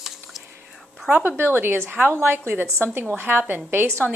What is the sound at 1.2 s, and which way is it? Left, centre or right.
A woman's voice, right.